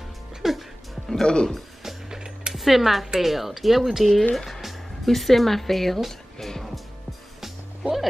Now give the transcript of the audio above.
No. Semi-failed. Yeah, we did. We semi-failed. What?